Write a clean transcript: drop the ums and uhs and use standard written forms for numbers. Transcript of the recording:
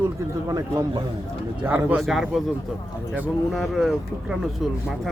চুল কিন্তু অনেক লম্বা, গার পর্যন্ত, এবং ওনার কুকড়ানো চুল, মাথা।